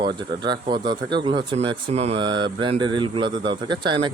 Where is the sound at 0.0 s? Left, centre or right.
Centre.